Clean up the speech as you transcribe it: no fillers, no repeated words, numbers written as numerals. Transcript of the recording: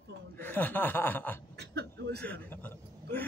Phone. It was a